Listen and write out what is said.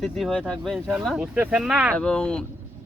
স্মৃতি হয়ে থাকবে ইনশাআল্লাহ। বুঝতেছেন না? এবং।